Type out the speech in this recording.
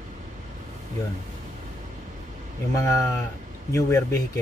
Yun. Yung mga newer vehicle.